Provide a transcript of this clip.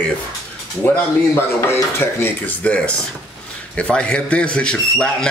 What I mean by the wave technique is this. If I hit this, it should flatten